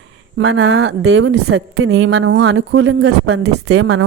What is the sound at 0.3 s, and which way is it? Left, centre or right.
A woman's voice, right.